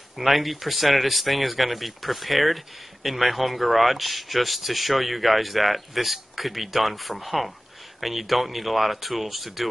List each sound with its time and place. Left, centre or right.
0.2 s speech: centre